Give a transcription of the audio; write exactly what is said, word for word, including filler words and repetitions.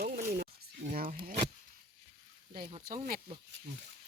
ลงมันนี่เนาะ ยาวแฮะ ได้ฮอดสองเมตรบ่ อืม.